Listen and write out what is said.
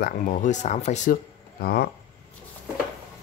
Dạng màu hơi xám phay xước. Đó.